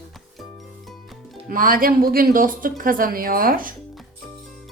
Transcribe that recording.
Madem bugün dostluk kazanıyor.